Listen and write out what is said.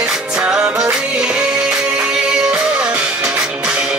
Time of the year.